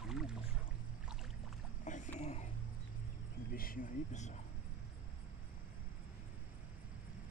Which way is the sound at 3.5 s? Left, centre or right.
Left.